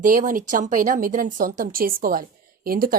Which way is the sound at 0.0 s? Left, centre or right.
Right.